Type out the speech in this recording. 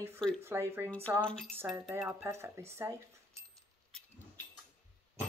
Fruit flavourings on, so they are perfectly safe.